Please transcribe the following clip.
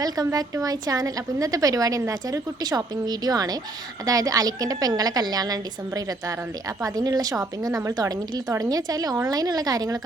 Welcome back to my channel. അപ്പോൾ ഇന്നത്തെ പരിപാടി എന്താ വെച്ചാൽ ഒരു കുട്ടി ഷോപ്പിംഗ് വീഡിയോ ആണ്. അതായത് അലിക്കന്റെ പെങ്ങളെ കല്യാണമാണ് ഡിസംബർ 26-ാം തീയതി. അപ്പോൾ അതിനുള്ള ഷോപ്പിംഗ് നമ്മൾ തുടങ്ങിയിട്ടില്ല. തുടങ്ങി വെച്ചാൽ ഓൺലൈനുള്ള കാര്യങ്ങളൊക്കെ.